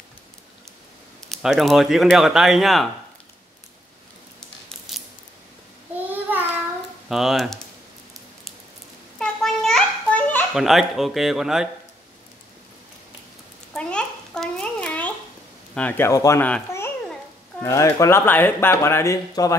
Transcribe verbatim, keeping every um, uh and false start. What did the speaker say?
Đấy, đồng hồ tí con đeo vào tay nhá. Đi vào. Rồi. Sao con ếch, con ếch. Con ếch, ok con ếch. Con ếch, con ếch này. À, kẹo của con này. Con ếch mà con. Đấy, con lắp lại hết ba quả này đi, cho vào.